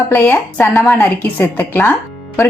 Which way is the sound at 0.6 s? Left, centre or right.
Left.